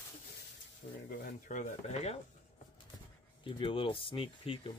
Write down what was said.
We're going to go ahead and throw that bag out. Give you a little sneak peek of